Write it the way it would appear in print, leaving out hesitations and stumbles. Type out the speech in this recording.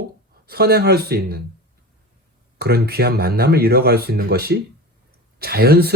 선행할 수 있는 그런 귀한 만남을 이뤄갈 수 있는 것이 자연스러운.